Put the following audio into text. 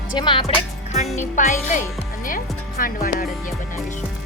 જેમાં આપણે ખાંડની પાઈ લઈ અને ખાંડવાળા અડદિયા બનાવીશું.